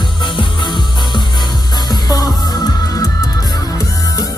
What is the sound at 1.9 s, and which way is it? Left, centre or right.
Music, left.